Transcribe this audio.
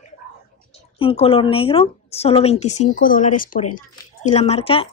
En color negro, solo $25 por él. Y la marca